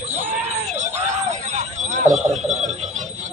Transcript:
Hello.